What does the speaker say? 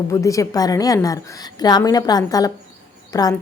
బుద్ధి చెప్పారని అన్నారు. గ్రామీణ ప్రాంతాల.